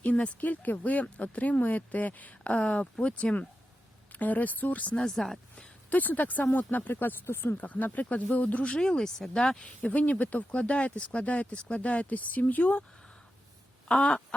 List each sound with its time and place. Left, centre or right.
0.0 s speech: left
4.1 s speech: left
5.0 s speech: centre
5.9 s speech: left
7.5 s speech: left
8.8 s speech: centre
9.8 s speech: left
13.8 s a sound: centre